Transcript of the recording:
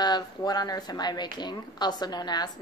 Of What on Earth Am I Making, also known as